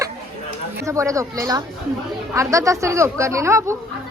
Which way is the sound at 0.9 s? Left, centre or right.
Centre.